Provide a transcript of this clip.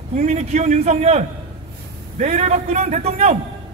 국민이 키운 윤석열, 내일을 바꾸는 대통령!